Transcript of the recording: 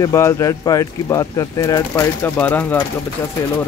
के बाद रेड पाइट की बात करते हैं। रेड पाइट का 12,000 का बच्चा सेल हो रहा है।